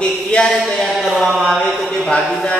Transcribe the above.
કે ક્યારે તૈયાર કરવામાં આવે? તો કે ભાગીદાર.